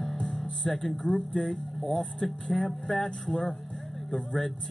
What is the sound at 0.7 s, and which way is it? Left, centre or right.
Speech, centre.